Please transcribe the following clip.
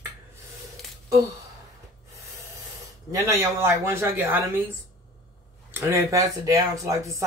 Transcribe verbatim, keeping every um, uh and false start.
Ooh. You know, y'all like once y'all get items and they pass it down to like the side.